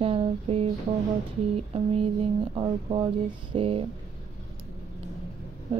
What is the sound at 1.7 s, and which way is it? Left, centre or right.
Speech, right.